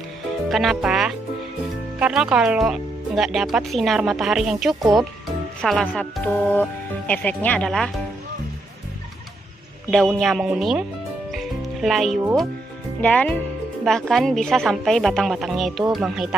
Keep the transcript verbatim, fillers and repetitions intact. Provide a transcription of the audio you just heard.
Kenapa? Karena kalau nggak dapat sinar matahari yang cukup, salah satu efeknya adalah daunnya menguning, layu, dan bahkan bisa sampai batang-batangnya itu menghitam.